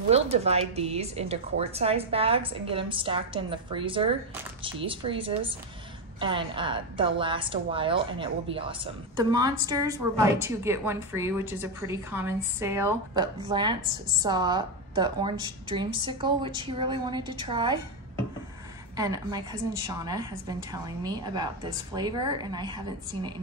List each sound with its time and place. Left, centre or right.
0.1 s a woman's voice: centre
18.9 s a woman's voice: centre